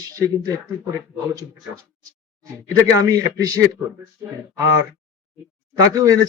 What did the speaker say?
সে কিন্তু একটির পর একটি ভালো ছবিতে কাজ করেছে, এটাকে আমি অ্যাপ্রিসিয়েট করি। আর তাকেও এনেছি।